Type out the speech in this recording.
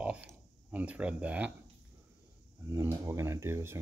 Off, unthread that, and then what we're going to do is we're